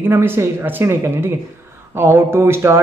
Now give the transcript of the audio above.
लेकिन हमें इसे अच्छे नहीं करनी, ठीक है। Auto start.